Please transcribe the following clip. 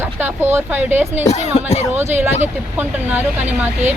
గత 4-5 డేస్ నుంచి మమ్మల్ని రోజు ఇలాగే తిప్పుకుంటున్నారు. కానీ మాకు ఏ